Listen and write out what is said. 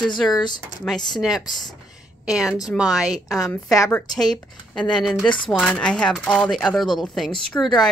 Scissors, my snips, and my fabric tape. And then in this one, I have all the other little things, screwdrivers.